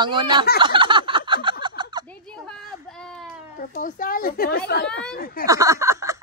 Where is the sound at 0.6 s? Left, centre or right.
Centre.